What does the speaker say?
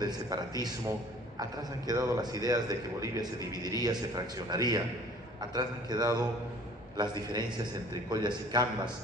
Del separatismo, atrás han quedado las ideas de que Bolivia se dividiría, se fraccionaría, atrás han quedado las diferencias entre collas y cambas.